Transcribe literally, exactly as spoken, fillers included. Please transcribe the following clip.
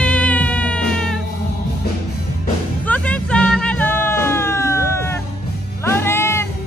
Sushil sir, hello. Lauren.